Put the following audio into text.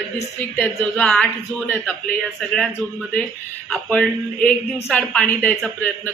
District आहेत, जवळजवळ 8 zone आहेत आपले. या सगळ्या झोनमध्ये आपण एक दिवसाआड पाणी द्यायचा प्रयत्न.